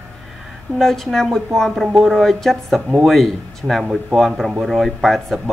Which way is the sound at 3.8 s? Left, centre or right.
Centre.